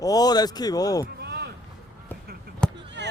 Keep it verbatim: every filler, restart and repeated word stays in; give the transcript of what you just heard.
오, nice keep. 오.